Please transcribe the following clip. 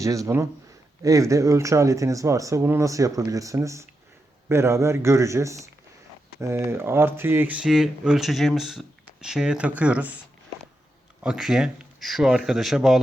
Bunu. Evde ölçü aletiniz varsa bunu nasıl yapabilirsiniz? Beraber göreceğiz. Artıyı eksiği ölçeceğimiz şeye takıyoruz. Aküye. Şu arkadaşa bağlı.